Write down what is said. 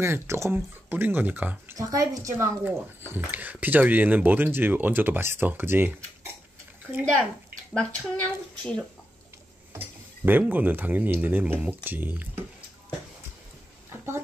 조금 뿌린 거니까. 닭갈비찜하고. 피자 위에는 뭐든지 얹어도 맛있어, 그지? 근데 막 청양고추 매운 거는 당연히 니네는 못 먹지. 아빠가.